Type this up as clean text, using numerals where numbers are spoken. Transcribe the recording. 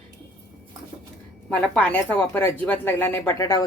मला पाण्याचा वापर अजिबात लागला नाही. बटाटा.